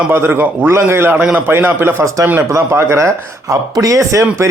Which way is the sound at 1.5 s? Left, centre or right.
Right.